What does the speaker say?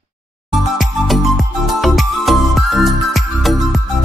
(no speech)